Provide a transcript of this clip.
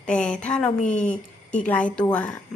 แต่ถ้าเรามีอีกหลายตัว